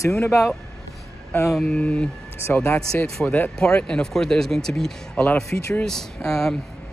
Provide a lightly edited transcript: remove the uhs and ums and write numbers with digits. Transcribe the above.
Soon about. So that's it for that part. And of course, there's going to be a lot of features.